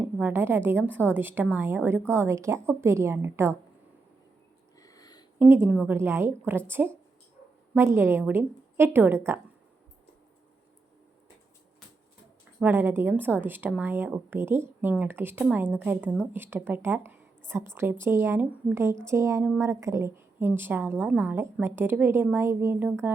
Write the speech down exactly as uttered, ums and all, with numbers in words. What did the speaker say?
വളരെയധികം സ്വാദിഷ്ടമായ ഒരു കോവയ്ക്ക ഉപ്പേരിയാണ് കേട്ടോ. ഇനി ഇതിന് മുകളിലായി കുറച്ച് മല്ലിയിലയും കൂടി ഇട്ട് കൊടുക്കാം. വളരെയധികം സ്വാദിഷ്ടമായ ഉപ്പേരി നിങ്ങൾക്കിഷ്ടമായെന്ന് കരുതുന്നു. ഇഷ്ടപ്പെട്ടാൽ സബ്സ്ക്രൈബ് ചെയ്യാനും ലൈക്ക് ചെയ്യാനും മറക്കല്ലേ. ഇൻഷാ അല്ലാഹ് നാളെ മറ്റൊരു വീഡിയോയുമായി വീണ്ടും കാണാം.